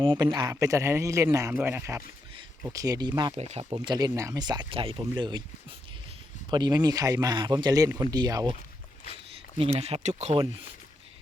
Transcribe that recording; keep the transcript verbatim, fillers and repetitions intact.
เป็นอ่างเป็นสถานที่เล่นน้ำด้วยนะครับ โอเคดีมากเลยครับ ผมจะเล่นน้ำให้สะใจผมเลย พอดีไม่มีใครมา ผมจะเล่นคนเดียว นี่นะครับ ทุกคน